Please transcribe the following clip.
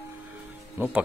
Ну,